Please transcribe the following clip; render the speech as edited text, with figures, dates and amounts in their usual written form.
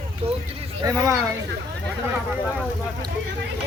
এই মামা।